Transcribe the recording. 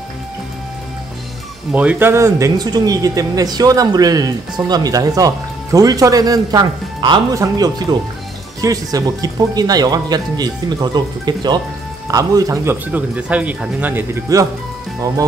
뭐 일단은 냉수종이기 때문에 시원한 물을 선호합니다. 해서 겨울철에는 그냥 아무 장비 없이도 키울 수 있어요. 뭐 기포기나 여과기 같은 게 있으면 더더욱 좋겠죠. 아무 장비 없이도 근데 사육이 가능한 애들이고요. 뭐.